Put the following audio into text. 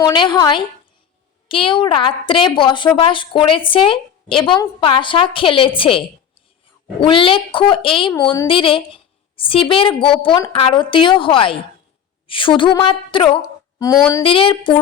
মনে হয় কেউ রাত্রে বসবাস করেছে এবং পাশা খেলেছে। উল্লেখ্য, এই মন্দিরে শিবের গোপন আরতিও হয়। শুধুমাত্র মন্দিরের।